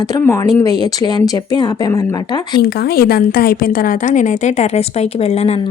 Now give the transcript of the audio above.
మాత్రం మార్నింగ్ వేయచ్చులే అని చెప్పి ఆపామన్నమాట. ఇంకా ఇదంతా అయిపోయిన తర్వాత నేనైతే టెర్రస్ పైకి వెళ్ళాను.